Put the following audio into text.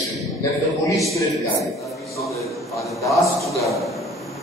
Let the Holy Spirit guide. So that Father Das to the.